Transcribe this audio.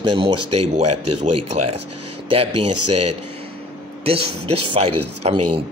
Been more stable at this weight class. That being said, this fight is, I mean,